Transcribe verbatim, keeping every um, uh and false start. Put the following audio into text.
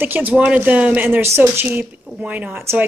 The kids wanted them and they're so cheap, why not? So I